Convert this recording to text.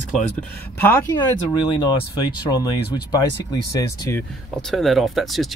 Closed, but parking aid's a really nice feature on these, which basically says to you, I'll turn that off, that's just